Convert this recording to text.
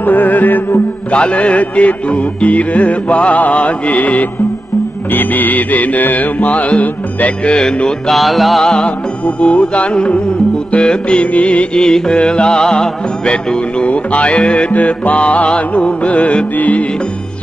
මරනු ගල කෙටු ඉර වාගේ. පිබිදෙන මල් දැක නොතලා පුබුදන් පුත පිණි ඉහලා වැටුණු අයට පානුමදී.